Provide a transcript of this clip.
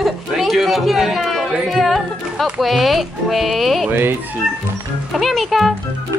Thank you. Thank you again. See ya. Oh, wait, wait. Wait. Come here, Mika.